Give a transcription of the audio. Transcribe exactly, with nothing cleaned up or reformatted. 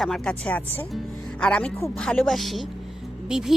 আমার কাছে আছে। আর আমি খুব ভালোবাসি বিভিন্ন।